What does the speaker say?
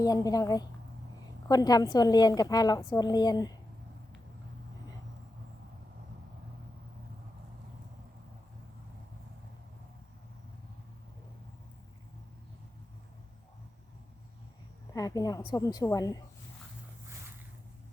รียนพี่น้องเอ้ย คนทำสวนเรียนกับพาเลาะสวนเรียน พาพี่น้องชมสวน